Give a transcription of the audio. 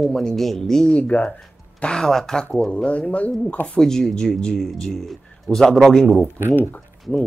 Ninguém liga, tal, é cracolândia, mas eu nunca fui de usar droga em grupo, nunca.